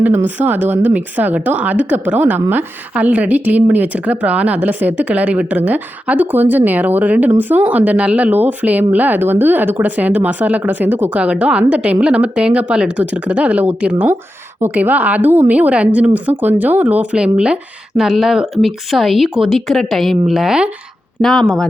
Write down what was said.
நிமிஷம் அது வந்து மிக்ஸ் ஆகட்டும். அதுக்கப்புறம் நம்ம ஆல்ரெடி க்ளீன் பண்ணி வச்சுருக்கிற ப்ரானை அதில் சேர்த்து கிளறி விட்டுருங்க. அது கொஞ்சம் நேரம் ஒரு 2 நிமிஷம் அந்த நல்ல லோ ஃப்ளேமில் அது வந்து அது கூட சேர்ந்து மசாலா கூட சேர்ந்து குக் ஆகட்டும். அந்த டைமில் நம்ம தேங்காய் பால் எடுத்து வச்சுருக்கிறத அதில் ஊற்றிடணும். ஓகேவா? அதுவுமே ஒரு 5 நிமிஷம் கொஞ்சம் லோ ஃப்ளேமில் நல்லா மிக்ஸ் ஆகி கொதிக்கிற டைமில் நாம்.